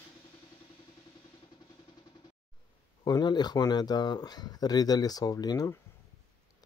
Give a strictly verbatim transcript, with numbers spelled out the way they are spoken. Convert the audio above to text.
وهنا الاخوان هذا الريده اللي صوب لينا.